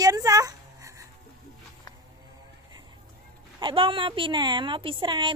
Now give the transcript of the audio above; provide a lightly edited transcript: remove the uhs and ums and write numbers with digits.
នសោះហើយបងមកពីណាមកពីស្រែ។